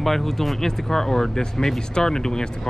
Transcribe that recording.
Anybody who's doing Instacart or that's maybe starting to do Instacart.